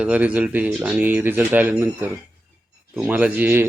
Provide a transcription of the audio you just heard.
त्याचा रिझल्ट येईल आणि रिझल्ट आल्यानंतर तुम्हाला जे.